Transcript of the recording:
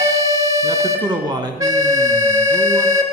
L'apertura uguale 1, 2.